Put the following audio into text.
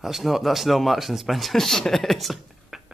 That's no Marks and Spencer shit.